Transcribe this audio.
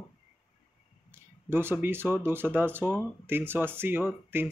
220 हो, 210 हो, 380 हो, तीन।